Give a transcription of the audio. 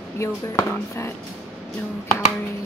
Yogurt, non-fat, no calorie.